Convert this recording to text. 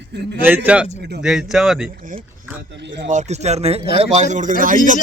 ജയിച്ചാ മതി. ഒരു മാർക്കിസ്റ്റാറിന് പായസം കൊടുക്കുന്നത്. അതിന്റെ.